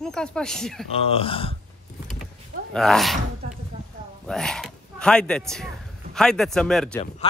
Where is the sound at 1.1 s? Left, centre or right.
Centre.